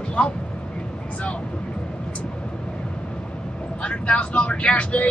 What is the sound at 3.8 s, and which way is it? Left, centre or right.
Speech, left.